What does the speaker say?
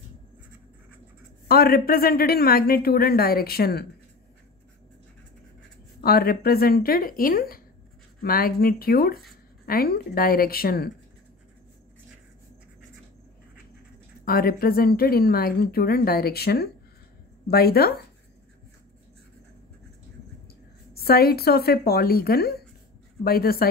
Are represented in magnitude and direction. Are represented in magnitude and direction. Are represented in magnitude and direction by the sides of a polygon, by the